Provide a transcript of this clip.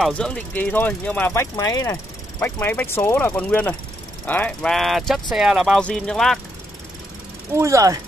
Bảo dưỡng định kỳ thôi, nhưng mà vách máy này, vách máy vách số là còn nguyên này. Đấy, và chất xe là bao zin cho các bác. Ui giời.